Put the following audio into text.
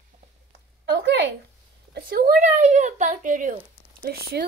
Okay, so what are you about to do? Shoot.